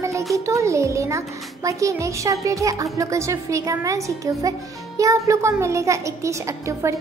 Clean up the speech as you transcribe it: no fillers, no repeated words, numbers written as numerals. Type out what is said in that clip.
मिलेगी तो ले लेना। बाकी नेक्स्ट अपडेट है आप लोग को जो फ्री का मैजिक क्यूब है ये आप लोग को मिलेगा 31 अक्टूबर।